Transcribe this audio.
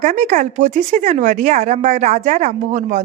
আগামীকাল 25শে জানুয়ারি আরামবাগ রাজা রামমোহন।